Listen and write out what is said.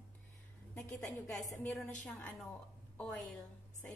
Nakita nyo guys, meron na siyang ano, oil sa